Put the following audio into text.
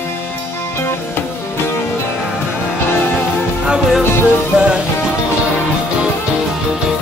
I will survive.